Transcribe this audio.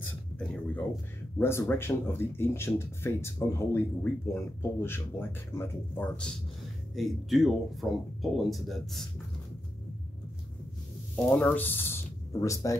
And here we go. Resurrection of the Ancient Fate, Unholy Reborn, Polish Black Metal Arts. A duo from Poland that honors, respects.